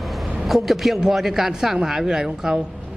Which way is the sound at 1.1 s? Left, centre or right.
Centre.